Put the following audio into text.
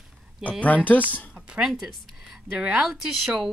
Yeah, Apprentice? Yeah. Apprentice. The reality show.